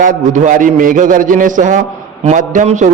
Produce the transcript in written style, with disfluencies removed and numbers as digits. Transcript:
बुधवारी मेघगर्जनेसह मध्यम.